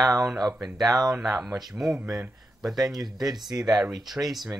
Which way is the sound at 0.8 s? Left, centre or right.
Right.